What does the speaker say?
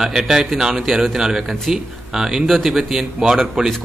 8464 vacancy. Indo Tibetan border police.